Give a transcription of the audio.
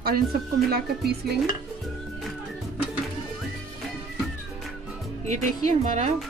और इन सबको मिलाकर पीस लेंगे। ये देखिए हमारा